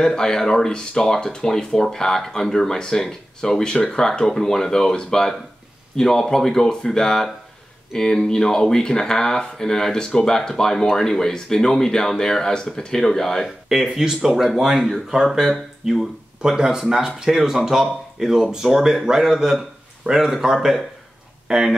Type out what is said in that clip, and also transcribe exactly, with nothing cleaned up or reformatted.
I had already stocked a twenty-four pack under my sink, so we should have cracked open one of those, but you know, I'll probably go through that in, you know, a week and a half, and then I just go back to buy more anyways. They know me down there as the potato guy. If you spill red wine in your carpet, you put down some mashed potatoes on top, it'll absorb it right out of the right out of the carpet, and